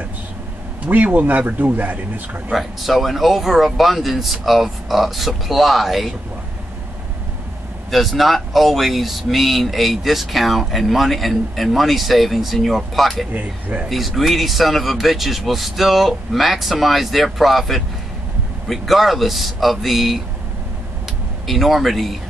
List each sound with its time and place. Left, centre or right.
0.8 s speech: right
2.5 s speech: centre
7.9 s speech: centre
13.3 s speech: right
13.8 s speech: centre
21.5 s speech: centre